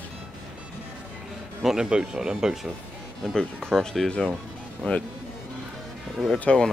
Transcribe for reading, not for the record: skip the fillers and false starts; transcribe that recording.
Not them boots though. Them boots are crusty as hell. Right. Look at the toe on.